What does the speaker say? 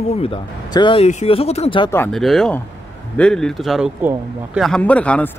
봅니다. 제가 이 휴게소 같은 건 잘 또 안 내려요. 내릴 일도 잘 없고 막 그냥 한 번에 가는 스타일.